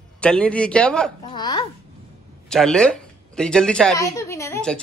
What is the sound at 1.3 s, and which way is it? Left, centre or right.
Speech, centre.